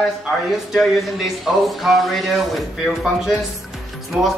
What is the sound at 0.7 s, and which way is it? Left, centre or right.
Speech, centre.